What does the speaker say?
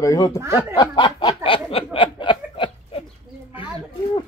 Madre, mamacita, le digo. Mi madre.